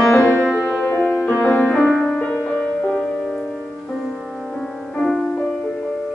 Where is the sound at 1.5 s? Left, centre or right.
Centre.